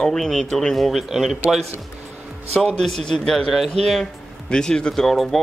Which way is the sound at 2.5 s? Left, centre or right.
Centre.